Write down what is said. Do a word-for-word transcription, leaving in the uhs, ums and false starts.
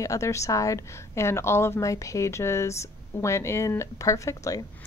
Other side, and all of my pages went in perfectly.